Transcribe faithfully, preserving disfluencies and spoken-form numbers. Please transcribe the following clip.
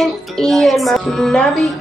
Y el más Navi.